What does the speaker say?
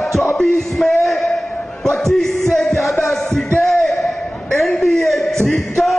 24 में 25 से ज्यादा सीटें एनडीए जीतकर।